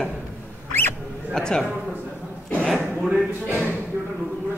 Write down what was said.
আচ্ছা, হ্যাঁ। বোর্ডের পিছনে কি ওটা নতুন করে?